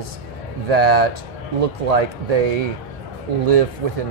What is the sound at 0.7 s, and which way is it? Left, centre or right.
Speech, right.